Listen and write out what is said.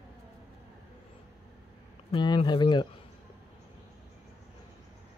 And having a